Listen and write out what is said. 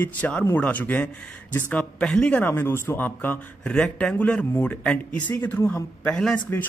चार मोड आ चुके हैं, जिसका पहले का नाम है दोस्तों आपका rectangular mode. And इसी के थ्रू हम पहला स्क्रीनशॉट।